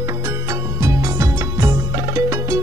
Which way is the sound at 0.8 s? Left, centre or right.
Right.